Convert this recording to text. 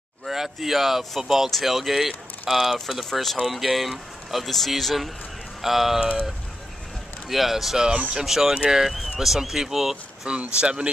We're at the football tailgate for the first home game of the season. Yeah, so I'm chilling here with some people from 70.